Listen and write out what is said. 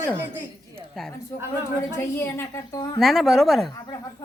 સારું. છોકરો જોડે જઈએ એના કરતો. ના ના, બરોબર. આપણે.